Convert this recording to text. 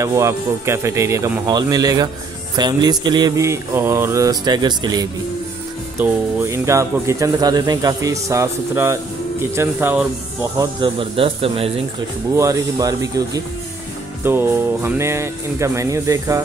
वो आपको कैफेटेरिया का माहौल मिलेगा, फैमिलीज़ के लिए भी और स्टैगर्स के लिए भी। तो इनका आपको किचन दिखा देते हैं। काफ़ी साफ़ सुथरा किचन था और बहुत ज़बरदस्त अमेजिंग खुशबू आ रही थी बारबेक्यू की। तो हमने इनका मेन्यू देखा।